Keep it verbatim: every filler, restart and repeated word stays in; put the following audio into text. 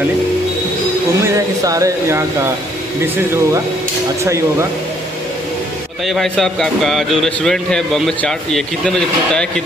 उम्मीद है कि सारे यहाँ का डिशेज जो होगा अच्छा ही होगा। बताइए भाई साहब, आपका जो रेस्टोरेंट है बॉम्बे चाट, ये कितने बजे खुलता है?